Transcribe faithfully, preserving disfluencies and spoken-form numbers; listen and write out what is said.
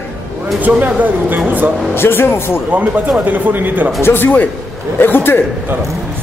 Unanichomea gari utaiuza. Josué Mufura. Wamnipatia matelefoni niite la polisi. Josué, écoutez.